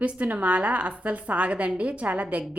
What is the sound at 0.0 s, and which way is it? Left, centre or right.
A woman's voice, right.